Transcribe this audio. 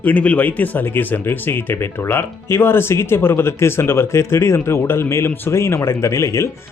இணுவில் வைத்தியசாலைக்கு சென்று சிகிச்சை பெற்றுள்ளார். இவ்வாறு சிகிச்சை பெறுவதற்கு சென்றவருக்கு திடீரென்று உடல் மேலும் சுகயீனமடைந்த நிலையில்